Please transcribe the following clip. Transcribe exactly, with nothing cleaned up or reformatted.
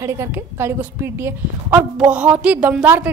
खड़े करके गाड़ी को स्पीड दी है और बहुत ही दमदार।